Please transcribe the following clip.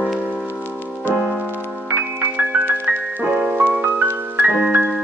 (no speech)